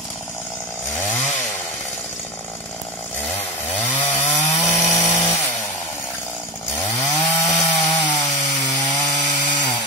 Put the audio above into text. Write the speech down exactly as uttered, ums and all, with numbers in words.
(no speech)